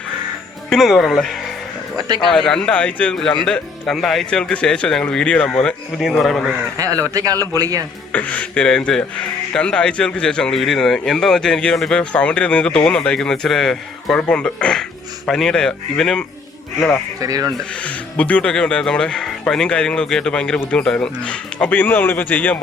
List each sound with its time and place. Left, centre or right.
0.7 s speech: centre
6.0 s speech: centre
6.7 s a man's voice: right
8.1 s speech: centre
10.5 s speech: centre
17.2 s a man's voice: right
17.7 s speech: centre